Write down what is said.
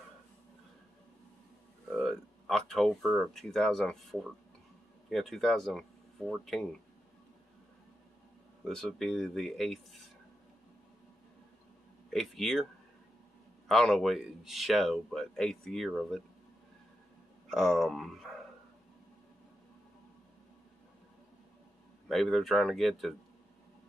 October of 2004. Yeah, 2014. This would be the eighth year. I don't know what show, but eighth year of it. Maybe they're trying to get to